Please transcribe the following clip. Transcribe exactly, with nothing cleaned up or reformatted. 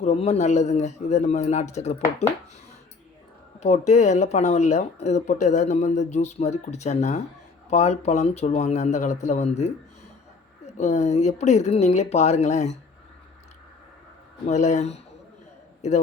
ரொம்ப நல்லதுங்க. இதை நம்ம நாட்டு சக்கரை போட்டு போட்டு எல்லாம் பனை வெல்லம் இதை போட்டு ஏதாவது நம்ம இந்த ஜூஸ் மாதிரி குடித்தோன்னா பால் பழம்னு சொல்லுவாங்க அந்த காலத்தில் வந்து. எப்படி இருக்குன்னு நீங்களே பாருங்களேன். முதல்ல இதை.